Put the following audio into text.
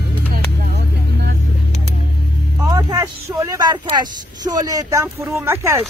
آتش شعله برکش، شعله دم فرو مکش.